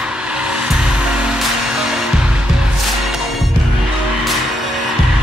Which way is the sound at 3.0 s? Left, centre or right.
Centre.